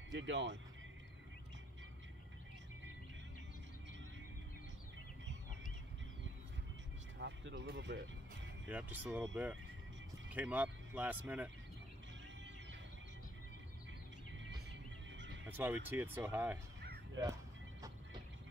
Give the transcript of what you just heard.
Get going. Just topped it a little bit. Yep, just a little bit. Came up last minute. That's why we tee it so high. Yeah.